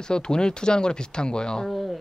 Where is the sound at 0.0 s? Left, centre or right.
Left.